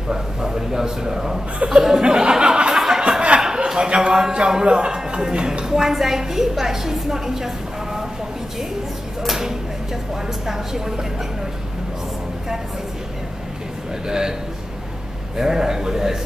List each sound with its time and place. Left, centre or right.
0.1 s a man's voice: centre
2.7 s a sound: centre
4.3 s a woman's voice: centre
10.4 s a man's voice: centre
14.0 s a man's voice: centre
15.3 s a man's voice: centre